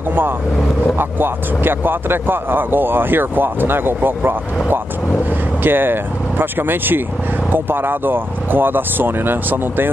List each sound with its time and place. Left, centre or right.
0.9 s speech: right
5.6 s speech: right